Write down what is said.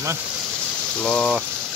มารอ